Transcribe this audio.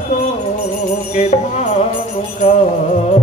के धाम का।